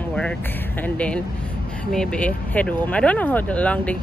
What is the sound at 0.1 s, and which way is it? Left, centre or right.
Speech, centre.